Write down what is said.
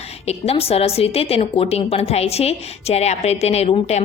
એકદમ સરસ રીતે તેનું કોટિંગ પણ થાય છે. જ્યારે આપણે તેને રૂમ.